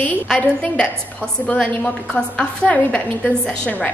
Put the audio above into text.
I don't think that's possible anymore because after every badminton session, right,